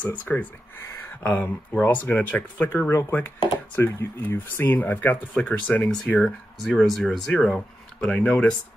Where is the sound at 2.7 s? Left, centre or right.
Left.